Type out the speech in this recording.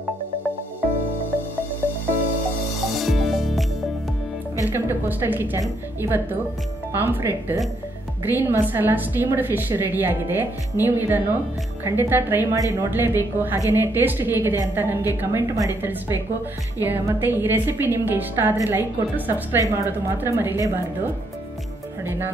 Welcome to Coastal Kitchen. ಇವತ್ತು pomfret green masala steamed fish ರೆಡಿಯಾಗಿದೆ. ನೀವು ಇದನ್ನು ಖಂಡಿತ ಟ್ರೈ ಮಾಡಿ ನೋಡಲೇಬೇಕು. ಹಾಗೆಯೇ ಟೇಸ್ಟ್ ಹೇಗಿದೆ ಅಂತ ನನಗೆ ಕಮೆಂಟ್ ಮಾಡಿ ತಿಳಿಸಬೇಕು. ಮತ್ತು ಈ ರೆಸಿಪಿ ನಿಮಗೆ ಇಷ್ಟ ಆದರೆ ಲೈಕ್ ಕೊಟ್ಟು ಸಬ್ಸ್ಕ್ರೈಬ್ ಮಾಡೋದು ಮಾತ್ರ ಮರೀಲೇಬಾರ್ದು. ನೋಡಿ, ನಾನು.